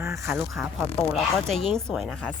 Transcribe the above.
ากค่ะลูกค้าพอโตแล้วก็จะยิ่งสวยนะคะ